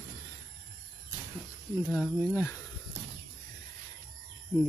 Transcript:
Ang dami na.